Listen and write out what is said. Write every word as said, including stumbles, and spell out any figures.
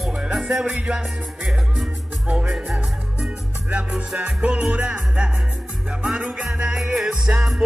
Le da ese brillo a su piel morena, la blusa colorada, la madrugada y esa.